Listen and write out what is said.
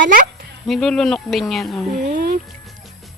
Balat? Nilulunok din yan. Oh.